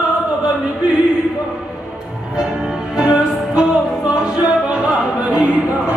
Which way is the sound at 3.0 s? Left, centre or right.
Centre.